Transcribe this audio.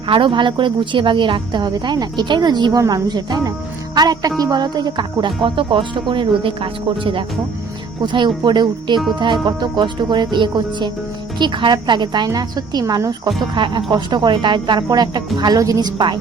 আরও ভালো করে গুছিয়ে বাগিয়ে রাখতে হবে, তাই না? এটাই তো জীবন মানুষের, তাই না? আর একটা কি বলতো, এই যে কাকুরা কত কষ্ট করে রোদে কাজ করছে দেখো, কোথায় উপরে উঠে কোথায় কত কষ্ট করে ইয়ে করছে, কি খারাপ লাগে, তাই না? সত্যি মানুষ কত কষ্ট করে তারপরে একটা ভালো জিনিস পায়।